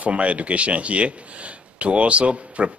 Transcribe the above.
Formal education here, to also prepare.